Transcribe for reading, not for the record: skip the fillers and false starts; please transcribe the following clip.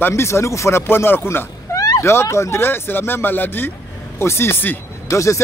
Bambisi vandi kufwa na Pointe-Noire kuna. Donc, on dirait c'est la même maladie aussi ici. Donc, je sais